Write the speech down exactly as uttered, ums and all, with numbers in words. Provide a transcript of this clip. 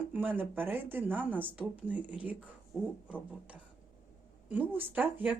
У мене перейде на наступний рік у роботах. Ну, ось так, як.